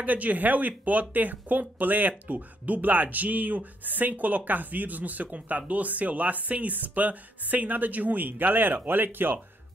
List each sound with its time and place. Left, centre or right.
0.0 s speech: right